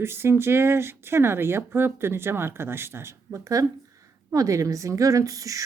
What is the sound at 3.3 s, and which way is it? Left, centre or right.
Speech, right.